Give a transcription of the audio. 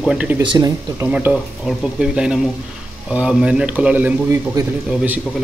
Quantity ବେଶୀ ନାହିଁ, ତ ଟମାଟୋ ଅଳ୍ପ ପକାଇବି, କାହିଁକିନା ମୁଁ ମ୍ୟାରିନେଟ୍ କଲାବେଳେ ଲେମ୍ବୁ ବି ପକାଇଥିଲି, ତ ବେଶୀ ପକାଇଲେ।